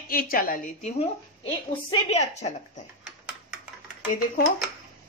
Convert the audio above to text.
ये चला लेती हूँ, ये उससे भी अच्छा लगता है। ये देखो।